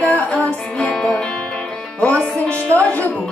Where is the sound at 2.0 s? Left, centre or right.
Left.